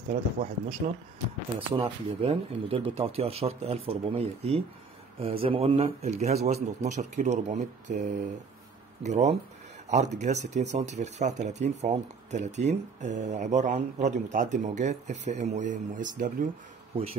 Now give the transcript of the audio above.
3 في 1 ناشونال، صنع في اليابان. الموديل بتاعه TR-1400 E. زي ما قلنا الجهاز وزنه 12 كيلو 400 جرام، عرض الجهاز 60 سم في ارتفاع 30 في عمق 30. عبارة عن راديو متعدد الموجات FM و AM و SW.